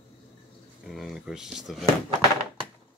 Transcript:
And then of course just the vent.